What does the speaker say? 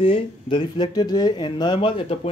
Ray, the reflected ray and normal at the point.